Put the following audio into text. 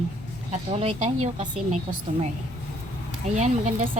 Patuloy tayo kasi may customer eh. Ayan, maganda sa